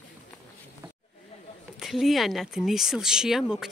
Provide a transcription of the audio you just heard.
მთლიანად ნისლშია.